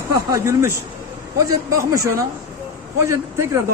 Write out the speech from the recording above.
Gülmüş. Hoca bakmış ona. Hoca tekrar.